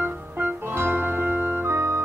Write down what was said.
(no speech)